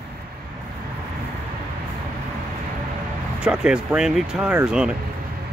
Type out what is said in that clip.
Truck has brand new tires on it.